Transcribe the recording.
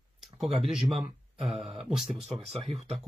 Koga bilježi imam Muslim u svome sahihu, tako.